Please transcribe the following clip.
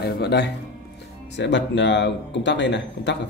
Ở đây sẽ bật công tắc lên này, công tắc ở.